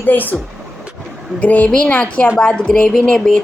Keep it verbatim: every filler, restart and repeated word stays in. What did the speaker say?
દઈશું. ગ્રેવી નાખ્યા બાદ ગ્રેવીને બે.